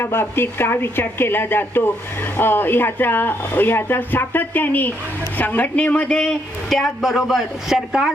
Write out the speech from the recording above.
बाबतीत का विचार केला जातो, ह्याचा सातत्याने संघटनेमध्ये, त्याचबरोबर सरकार.